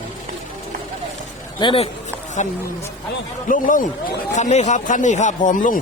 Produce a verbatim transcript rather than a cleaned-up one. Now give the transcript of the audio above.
นี่นี่คัน ลุงลุงคันนี้ครับคันนี้ครับผมลุง